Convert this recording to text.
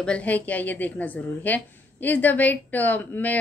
है क्या, ये देखना ज़रूरी है। Is the weight